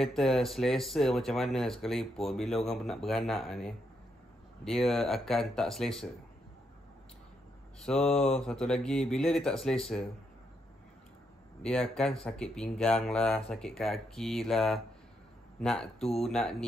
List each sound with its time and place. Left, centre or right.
0.0 s speech: centre
7.8 s speech: centre
11.6 s speech: centre